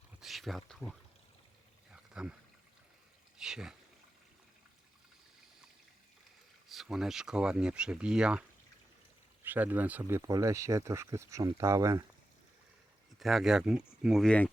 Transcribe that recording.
Pod światło, jak tam się słoneczko ładnie przebija. Szedłem sobie po lesie, troszkę sprzątałem. I tak jak mówiłem.